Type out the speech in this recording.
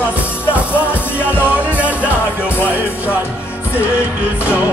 The party alone in a dog, your wife shot. Sing this song.